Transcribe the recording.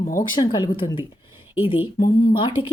మోక్షం కలుగుతుంది. ఇది ముమ్మాటికి.